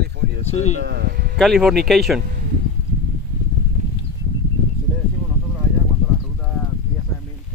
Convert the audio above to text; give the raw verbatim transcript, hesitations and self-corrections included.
Sí. Californication. Así le decimos nosotros allá cuando la ruta empieza en